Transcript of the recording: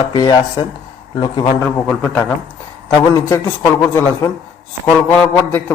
পেয়ে আসছেন লক্ষ্মী ভাণ্ডার প্রকল্পের টাকা। তারপর নিচে একটু স্ক্রল করে চলে আসবেন। স্ক্রল করার পর দেখতে